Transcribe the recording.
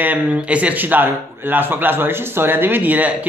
esercitare la sua clausola rescissoria deve dire che